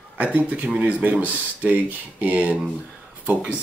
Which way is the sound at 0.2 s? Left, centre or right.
Right.